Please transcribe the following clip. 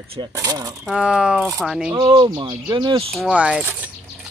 Check it out. Oh, honey. Oh, my goodness. What?